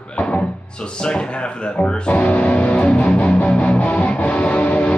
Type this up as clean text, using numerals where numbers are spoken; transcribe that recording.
So second half of that verse.